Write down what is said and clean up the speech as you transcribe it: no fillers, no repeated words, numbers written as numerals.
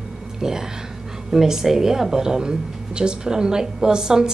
Yeah, you may say, yeah, but just put on light. Well,